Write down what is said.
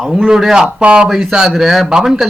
அவங்களுடைய அப்பா வயசாகிற பவன்.